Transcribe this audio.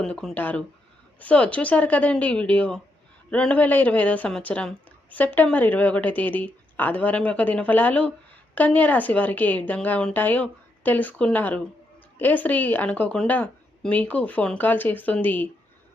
పొందుకుంటారు. సో చూశారు కదండి వీడియో. 2025 సంవత్సరం సెప్టెంబర్ 21వ తేదీ ఆదివారం యొక్క దినఫలాలు కన్యా రాశి వారికి ఏ విధంగా ఉంటాయో తెలుసుకున్నారు. ఏ స్త్రీ అనుకోకుండా మీకు ఫోన్ కాల్ చేస్తుంది.